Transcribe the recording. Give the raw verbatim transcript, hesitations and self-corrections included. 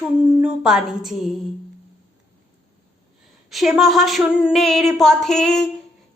শূন্য পানে চেয়ে। সে মহাশূন্যের পথে।